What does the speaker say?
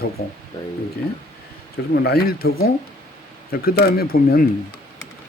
고 라인 여기. 자, 그러면 라인을 더고, 자, 그 다음에 보면.